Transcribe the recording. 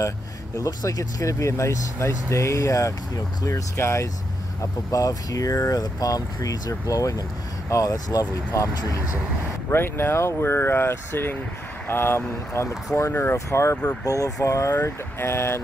It looks like it's going to be a nice, nice day. You know, clear skies up above here. The palm trees are blowing, and oh, that's lovely, palm trees. And right now we're sitting on the corner of Harbor Boulevard and